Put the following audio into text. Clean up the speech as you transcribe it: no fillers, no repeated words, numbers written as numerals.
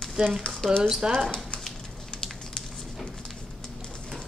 Then close that.